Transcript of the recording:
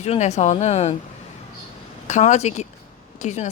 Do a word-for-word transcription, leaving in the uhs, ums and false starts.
기준에서는 강아지 기, 기준에서.